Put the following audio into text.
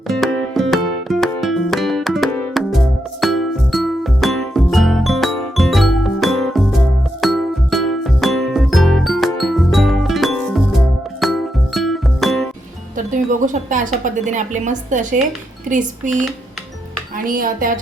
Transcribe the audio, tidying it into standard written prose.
तर तुम्ही बघू शकता, अशा पद्धतीने आपले मस्त असे क्रिस्पी आणि त्या.